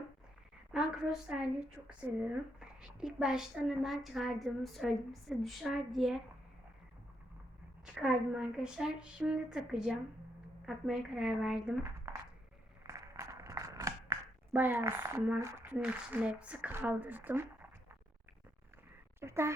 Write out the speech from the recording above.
Ben cross terliği çok seviyorum. İlk başta neden çıkardığımı söyleyeyim size. Düşer diye çıkardım arkadaşlar. Şimdi takacağım. Takmaya karar verdim. Bayağı süsüm var kutunun içinde, hepsi kaldırdım. Çifter.